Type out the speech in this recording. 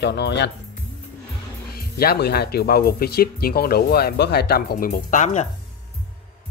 Cho nó nhanh. Giá 12 triệu bao gồm phí ship, chỉ con đủ em bớt 200 còn 11 8 nha.